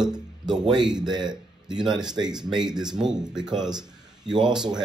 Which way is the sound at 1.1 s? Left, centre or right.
Centre.